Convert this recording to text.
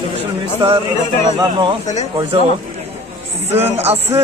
Education Minister Ratan Lal no koijao. Chwng aswk.